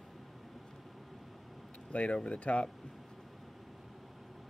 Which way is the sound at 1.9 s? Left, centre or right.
Left.